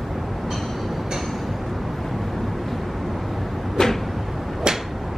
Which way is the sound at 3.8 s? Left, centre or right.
Left.